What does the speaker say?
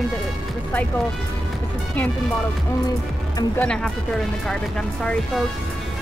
To recycle. This is cans and bottles only. I'm gonna have to throw it in the garbage. I'm sorry, folks.